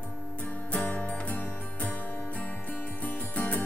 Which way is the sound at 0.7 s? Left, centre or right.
Left.